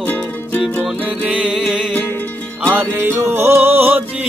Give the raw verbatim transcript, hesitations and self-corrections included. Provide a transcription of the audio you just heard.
জীবন রে, আরে ও।